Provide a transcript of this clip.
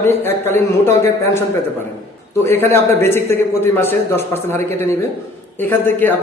আপনি এককালীন মোটা অঙ্কের পেনশন পেতে পারেন। তো এখানে আপনার বেসিক থেকে প্রতি মাসে 10% হারে কেটে নেবে। এখান থেকে।